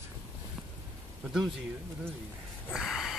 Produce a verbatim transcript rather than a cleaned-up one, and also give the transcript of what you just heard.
Wat doen ze hier? Wat doen ze hier?